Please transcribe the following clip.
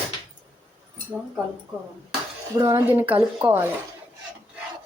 మనం కలుపుకోవాలి. ఇప్పుడు మనం దీన్ని కలుపుకోవాలి.